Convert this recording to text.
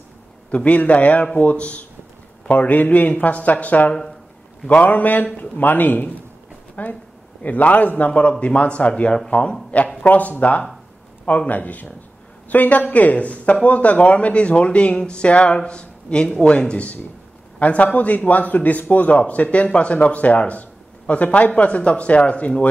to build the airports, for railway infrastructure, government money, right? A large number of demands are there from across the organizations. So in that case, suppose the government is holding shares in ONGC, and suppose it wants to dispose of, say, 10% of shares or say 5% of shares in